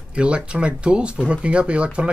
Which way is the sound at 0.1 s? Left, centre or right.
Right.